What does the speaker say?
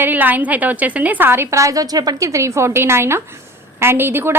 Lines అయితే వచ్చేసింది. Sorry price వచ్చేప్పటికి 349. అండ్ ఇది కూడా.